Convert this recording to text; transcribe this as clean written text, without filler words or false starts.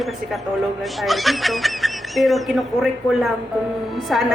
Kasi katulong lang tayo dito. Pero kinukorek ko lang kung saan.